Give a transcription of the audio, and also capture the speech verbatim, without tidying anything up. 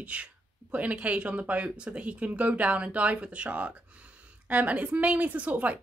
Put in a cage on the boat so that he can go down and dive with the shark. Um, and it's mainly to sort of like